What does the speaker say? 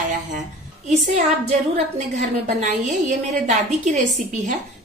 है। इसे आप जरूर अपने घर में बनाइए। ये मेरे दादी की रेसिपी है।